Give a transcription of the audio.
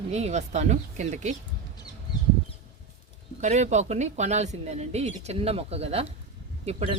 వస్తాను కిందకి. కరివేపాకుని కొనాల్సిందేనండి, ఇది చిన్న మొక్క కదా. ఎప్పుడన్నా.